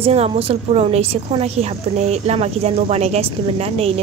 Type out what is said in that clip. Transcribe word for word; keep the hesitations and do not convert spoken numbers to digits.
जोंहा मुसलपुरावनो एसे खनाखि हाबबोनाय लामाखिजा न' बानायगासिनोमोन ना, नैनो।